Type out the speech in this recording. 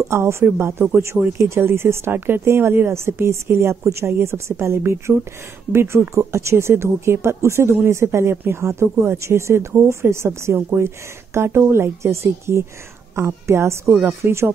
आओ फिर बातों को छोड़ के जल्दी से स्टार्ट करते हैं वाली रेसिपी। इसके लिए आपको चाहिए सबसे पहले बीटरूट। बीटरूट को अच्छे से धो के, पर उसे धोने से पहले अपने हाथों को अच्छे से धो, फिर सब्जियों को काटो। लाइक जैसे कि आप प्याज को रफली चॉप।